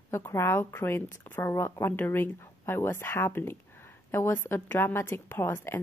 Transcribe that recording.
The crowd craned forward, wondering what was happening. There was a dramatic pause and